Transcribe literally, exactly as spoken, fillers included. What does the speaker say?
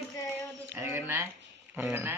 ऐसे करना है, ऐसे करना है।